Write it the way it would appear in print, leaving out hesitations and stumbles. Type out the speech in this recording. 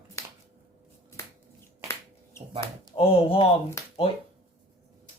หกใบ โอ้พ่อมึงโอ้ย